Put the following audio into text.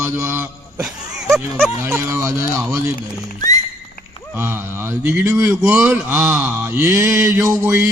वाजवा. अरे बाबा, टाळ्या काय वाजवायचा आवाज येत नाही. हा, तिकडे गोल. हा, ये जो कोई.